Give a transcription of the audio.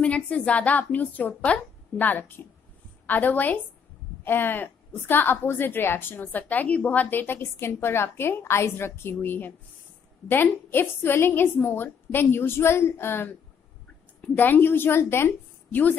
Minute से ज्यादा अपनी उस चोट पर ना रखें, अदरवाइज उसका अपोजिट रिएक्शन हो सकता है कि बहुत देर तक स्किन पर आपके आइस रखी हुई है। Then if swelling is more than usual then use.